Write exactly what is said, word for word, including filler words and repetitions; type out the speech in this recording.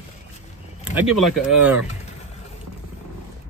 I give it like a, uh,